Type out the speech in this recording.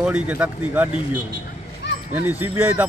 તોડી કે તકતી કાઢી ગયો. એની સીબીઆઈ.